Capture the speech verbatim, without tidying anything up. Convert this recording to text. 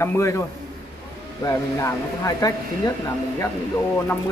năm mươi thôi. Về mình làm nó có hai cách. Thứ nhất là mình ghép những cái ô năm mươi.